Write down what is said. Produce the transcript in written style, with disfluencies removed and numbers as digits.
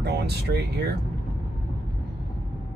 Going straight here.